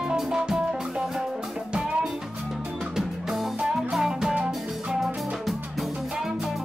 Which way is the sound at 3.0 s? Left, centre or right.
Centre.